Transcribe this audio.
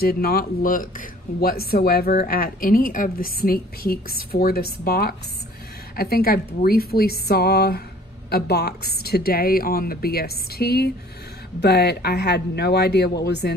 Did not look whatsoever at any of the sneak peeks for this box. I think I briefly saw a box today on the BST, but I had no idea what was in.